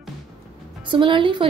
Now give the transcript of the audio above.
Similarly, for